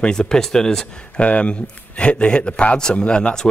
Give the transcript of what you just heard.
Means the piston has hit the pads, and that's